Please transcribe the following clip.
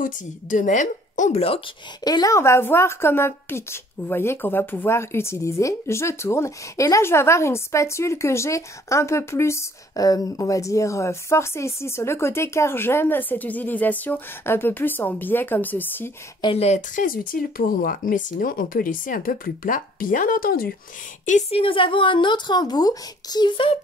Outil. De même, on bloque et là on va avoir comme un pic. Vous voyez qu'on va pouvoir utiliser. Je tourne et là je vais avoir une spatule que j'ai un peu plus, on va dire, forcée ici sur le côté car j'aime cette utilisation un peu plus en biais comme ceci. Elle est très utile pour moi, mais sinon on peut laisser un peu plus plat, bien entendu. Ici nous avons un autre embout qui va